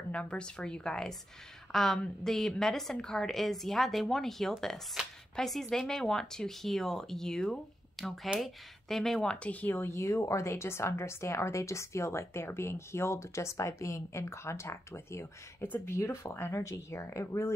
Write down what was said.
Numbers for you guys. The medicine card is, yeah, they want to heal this. Pisces, they may want to heal you, okay? They may want to heal you, or they just understand, or they just feel like they are being healed just by being in contact with you. It's a beautiful energy here. It really